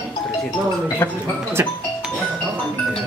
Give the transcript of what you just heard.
300. Sí.